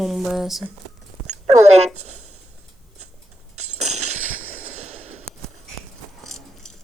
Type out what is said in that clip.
Bombası.